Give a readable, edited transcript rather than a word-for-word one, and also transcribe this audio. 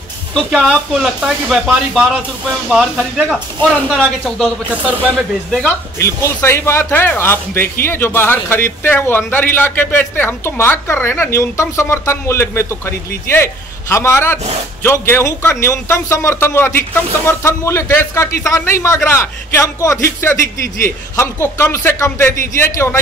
तो क्या आपको लगता है कि व्यापारी 1200 रुपए में बाहर खरीदेगा और अंदर आके 1475 रुपए में बेच देगा? बिल्कुल सही बात है। आप देखिए, जो बाहर खरीदते हैं वो अंदर ही लाके बेचते हैं। हम तो मांग कर रहे हैं ना, न्यूनतम समर्थन मूल्य में तो खरीद लीजिए। हमारा जो गेहूं का न्यूनतम समर्थन और अधिकतम समर्थन मूल्य देश का किसान नहीं मांग रहा कि हमको अधिक से अधिक दीजिए, हमको कम से कम दे दीजिए कि।